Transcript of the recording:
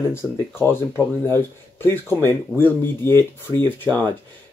And they're causing problems in the house, please come in, we'll mediate free of charge.